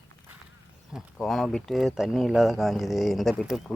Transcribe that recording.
போன பிட்டு தண்ணி இல்லாத காஞ்சுது, இந்த பிட்டு.